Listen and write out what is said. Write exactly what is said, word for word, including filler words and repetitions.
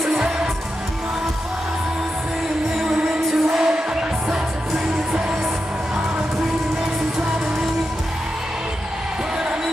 Saying they were into it. Such a pretty face on a pretty neck, she's driving me. But I